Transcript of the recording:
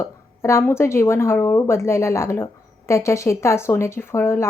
रामूचं जीवन हळूहळू बदलायला लागलं. त्याच्या शेतात सोन्याची फळं.